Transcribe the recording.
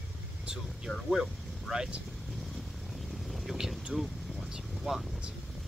To your will, right? You can do what you want.